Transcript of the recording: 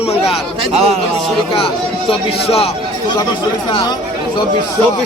2400 টাকা, 2400, 2400 টাকা, 2400।